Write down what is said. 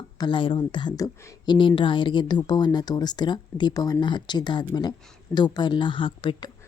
ಫಲ ಇರುವಂತಹದ್ದು. ಇನ್ನೇನು ರಾಯರಿಗೆ ಧೂಪವನ್ನು ತೋರಿಸ್ತೀರಾ, ದೀಪವನ್ನು ಹಚ್ಚಿದ್ದಾದಮೇಲೆ ಧೂಪ ಎಲ್ಲ ಹಾಕಿಬಿಟ್ಟು.